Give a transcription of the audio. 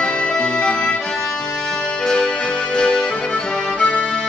(no speech)